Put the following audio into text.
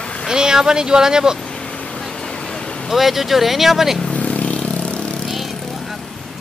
Ini apa nih jualannya, Bu? Kue cucur ya. Ini apa nih? Ini itu.